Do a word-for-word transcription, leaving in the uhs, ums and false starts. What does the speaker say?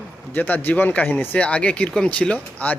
যে তার জীবন কাহিনী, সে আগে কীরকম ছিল আর।